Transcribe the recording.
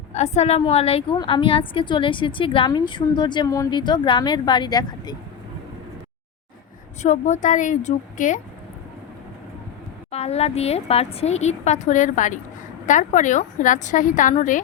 আসসালামু আলাইকুম। আমি আজকে চলে এসেছি গ্রামীণ সৌন্দর্যে মণ্ডিত গ্রামের বাড়ি দেখাতে। সভ্যতার এই যুগকে পাল্লা দিয়ে বাড়ছে ইট পাথরের বাড়ি। তারপরেও রাজশাহী তানোরে।